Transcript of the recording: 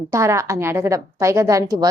ఉంటారా అని అడగడం, పైగా దానికి.